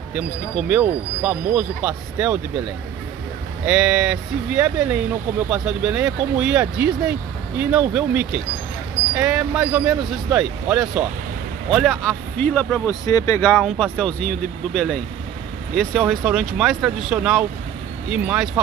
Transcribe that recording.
Temos que comer o famoso pastel de Belém. Se vier Belém e não comer o pastel de Belém, é como ir à Disney e não ver o Mickey. É mais ou menos isso daí. Olha só. Olha a fila para você pegar um pastelzinho do Belém. Esse é o restaurante mais tradicional e mais famoso.